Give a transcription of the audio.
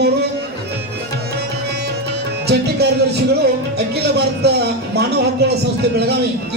ಅವರು ಜಂಟಿ ಕಾರ್ಯದರ್ಶಿಗಳು, ಅಖಿಲ ಭಾರತ ಮಾನವ ಹಕ್ಕುಗಳ ಸಂಸ್ಥೆ, ಬೆಳಗಾವಿ.